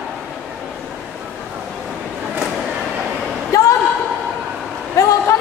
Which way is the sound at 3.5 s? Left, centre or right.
Left.